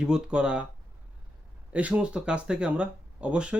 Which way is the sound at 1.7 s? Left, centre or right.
Centre.